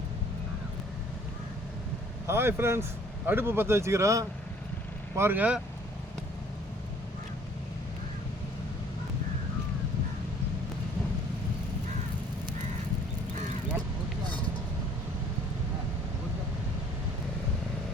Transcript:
Hi friends, அடுப்பு பற்ற வச்சுக்கிறோம் பாருங்கள்.